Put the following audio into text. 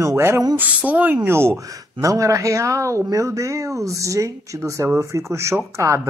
Era um sonho, não era real. Meu Deus, gente do céu, eu fico chocada.